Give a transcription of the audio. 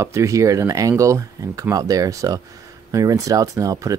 Up through here at an angle and come out there. So let me rinse it out and then I'll put it